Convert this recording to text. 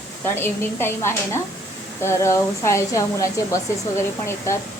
कारण evening time आहे ना, तर शाळेच्या मुलांचे बसेस वगैरे पण येतात.